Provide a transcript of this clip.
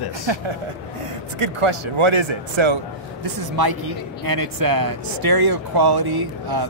This? It's a good question. What is it? So this is Mikey, and it's a stereo quality